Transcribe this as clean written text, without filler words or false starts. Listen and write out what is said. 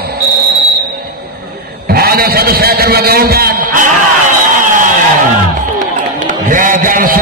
Ada satu setter bagi umpan. Gagal.